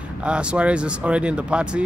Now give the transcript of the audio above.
Suarez is already in the party.